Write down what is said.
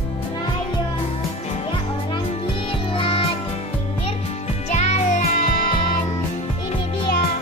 Krayon, dia orang gila di pinggir jalan. Ini dia.